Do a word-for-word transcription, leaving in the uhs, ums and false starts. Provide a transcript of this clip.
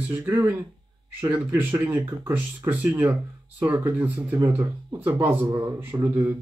Тисяч гривень, при ширині косіння сорок один сантиметр. Ну, це базово, що люди.